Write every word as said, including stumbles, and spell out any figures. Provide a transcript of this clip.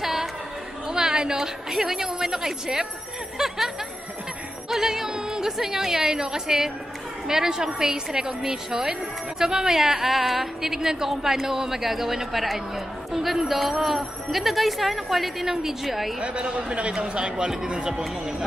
Siya umaano, ayaw niyang umano kay Jeff. Ako lang yung gusto niyang i-ano kasi meron siyang face recognition. So mamaya, ah, titignan ko kung paano magagawa ng paraan yun. Ang ganda. Ang ganda guys ha, ng quality ng D J I. Ay, pero kung pinakita mo sa akin quality dun sa phone mo, ganda.